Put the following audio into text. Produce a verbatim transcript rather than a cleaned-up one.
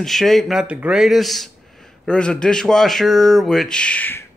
Shape, not the greatest. There is a dishwasher, which